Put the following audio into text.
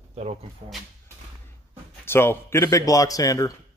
That'll conform. So get a big block sander.